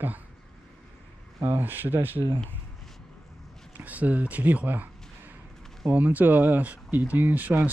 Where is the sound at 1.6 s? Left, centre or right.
Right.